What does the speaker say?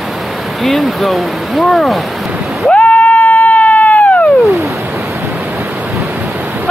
In the world? Woo!